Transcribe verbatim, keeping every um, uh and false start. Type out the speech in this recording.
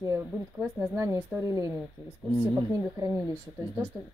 Будет квест на знание истории Ленинки, экскурсия mm-hmm. по книгохранилищу. То есть mm-hmm. то, что